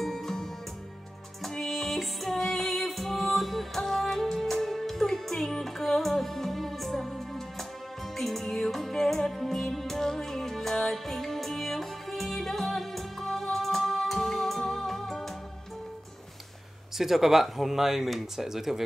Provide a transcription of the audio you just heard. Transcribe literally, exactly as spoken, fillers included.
Vì giây phút ấy tôi tình cờ hiểu rằng tình yêu đẹp nghìn đời là tình yêu khi đơn côi. Xin chào các bạn, hôm nay mình sẽ giới thiệu với.